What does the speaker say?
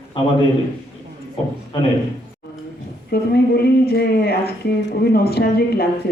আমাদের অনুষ্ঠানের। প্রথমেই বলি যে আজকে খুবই নস্টালজিক লাগছে।